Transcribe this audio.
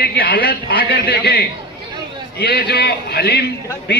की हालत आकर देखें, ये जो हलीम।